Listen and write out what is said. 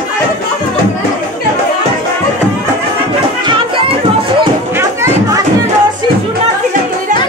আগে রশি।